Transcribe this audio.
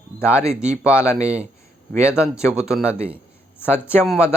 దారి దీపాలని వేదం చెబుతున్నది. సత్యం వద.